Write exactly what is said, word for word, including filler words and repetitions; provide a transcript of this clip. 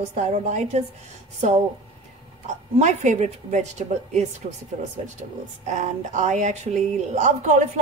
Thyroiditis. So uh, my favorite vegetable is cruciferous vegetables, and I actually love cauliflower.